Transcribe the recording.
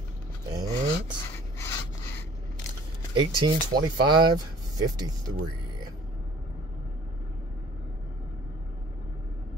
And 18, 25, 53.